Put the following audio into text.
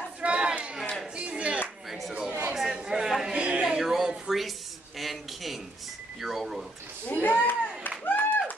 That's right. Jesus makes it all possible. And you're all priests and kings. You're all royalty. Amen.